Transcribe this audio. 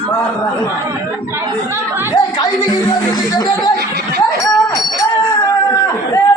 ஏய், கைது.